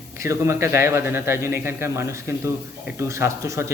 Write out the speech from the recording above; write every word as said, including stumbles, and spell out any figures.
সেরকম একটা গায়ে বাঁধে না, তাই জন্য এখানকার মানুষ কিন্তু একটু স্বাস্থ্য সচেতন।